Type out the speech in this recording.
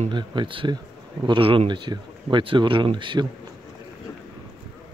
Бойцы вооруженных сил.